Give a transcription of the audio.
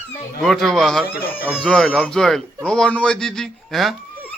ગોઠવવા હાટુ. આમ જોઈ, આમ જોઈ, રોવાનું હોય દીદી, હે?